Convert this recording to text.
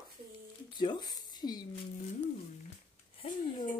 Joffy Moon. Hello.